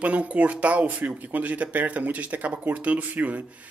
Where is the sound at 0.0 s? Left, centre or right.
Right.